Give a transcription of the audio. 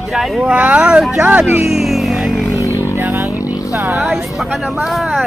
Wow, Jollibee! Nakangiti pa. Nice, baka naman.